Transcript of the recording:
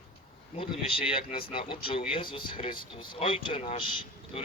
Módlmy się, jak nas nauczył Jezus Chrystus. Ojcze nasz, który